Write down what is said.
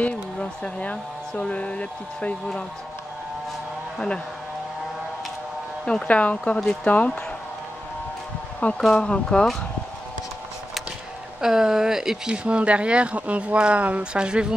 Ou j'en sais rien, sur la petite feuille volante. Voilà. Donc là encore des temples. Encore, encore. Et puis bon, derrière on voit, enfin je vais vous